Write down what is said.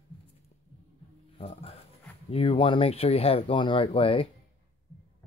You want to make sure you have it going the right way.